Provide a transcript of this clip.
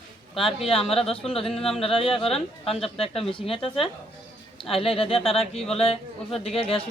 আর কি আমরা 10-15 দিন আপনারা ইয়া করেন, পাঞ্জাবতে একটা মেশিন আইতেছে, আইলে এটা দিয়ে তারা কি বলে উপরের দিকে গ্যাস।